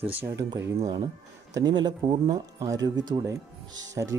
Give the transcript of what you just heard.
തീർച്ചയായിട്ടും കഴിയുന്നതാണ്. തന്നെയുമല്ല, പൂർണ്ണ ആരോഗ്യത്തോടെ ശാരീരിക.